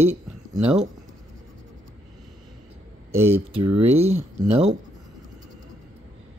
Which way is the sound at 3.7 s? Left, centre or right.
Right.